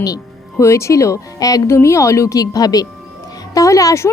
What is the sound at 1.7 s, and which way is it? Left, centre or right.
Speech, left.